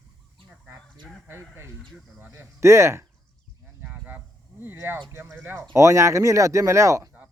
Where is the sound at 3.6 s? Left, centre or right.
Right.